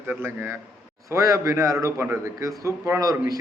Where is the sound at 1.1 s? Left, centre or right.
Right.